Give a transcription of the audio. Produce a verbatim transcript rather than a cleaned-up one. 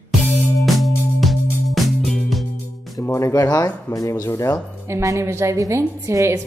Good morning, Grant High. My name is Rodel. And my name is Jai Levin. Today is